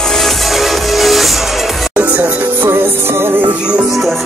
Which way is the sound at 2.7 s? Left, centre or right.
Right.